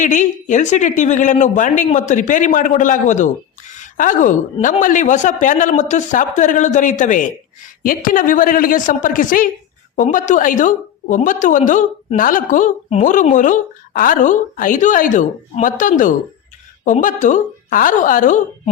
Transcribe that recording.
LED, LCD ಟಿವಿಗಳನ್ನು bonding ಮತ್ತು repair ಮಾಡಿಕೊಡಲಾಗುವುದು. ಹಾಗೂ ನಮ್ಮಲ್ಲಿ ಹೊಸ ಪ್ಯಾನಲ್ ಮತ್ತು ಸಾಫ್ಟ್ವೇರ್ಗಳು ದೊರೆಯುತ್ತವೆ. ಹೆಚ್ಚಿನ ವಿವರಗಳಿಗೆ ಸಂಪರ್ಕಿಸಿ 9591433655, ಮತ್ತೊಂದು 966.